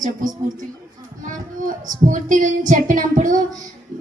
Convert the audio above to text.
చెప్పు స్ఫూర్తి. మాకు స్ఫూర్తి గురించి చెప్పినప్పుడు.